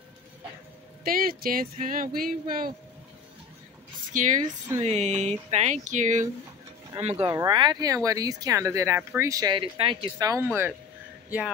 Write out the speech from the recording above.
That's just how we roll. Excuse me. Thank you. I'm going to go right here where these candles that I appreciate it. Thank you so much. You all.